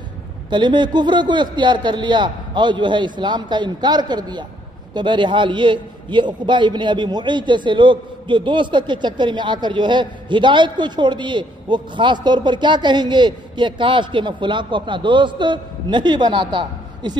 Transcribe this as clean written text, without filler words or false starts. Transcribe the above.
कलिमे कुफ्र को इख्तियार कर लिया और जो है इस्लाम का इनकार कर दिया। तो बहरहाल ये उक़बा इब्न अबी मुईत जैसे लोग जो दोस्त के चक्कर में आकर जो है हिदायत को छोड़ दिए, वो ख़ास तौर पर क्या कहेंगे कि काश के मैं फ़लाँ को अपना दोस्त नहीं बनाता। इसी।